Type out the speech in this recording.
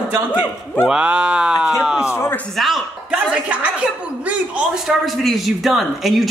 Dunkin'. Wow. I can't believe Starbucks is out. Guys, I can't believe all the Starbucks videos you've done and you